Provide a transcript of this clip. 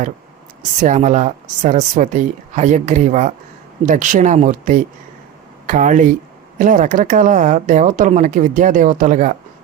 శ్యామల, సరస్వతి, హయగ్రీవ, దక్షిణామూర్తి, కాళీ, ఇలా రకరకాల దేవతలు మనకి విద్యాదేవతలుగా.